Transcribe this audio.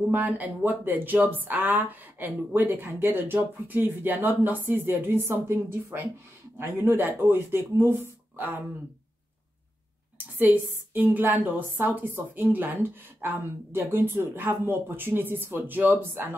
Woman and what their jobs are and where they can get a job quickly. If they are not nurses, they are doing something different. And you know that, oh, if they move, say England or southeast of England, they're going to have more opportunities for jobs and